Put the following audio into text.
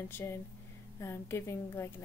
Giving like an